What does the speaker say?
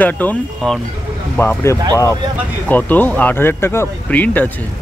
Horn, বাপরে বাপ, কত? 8000 টাকা প্রিন্ট আছে।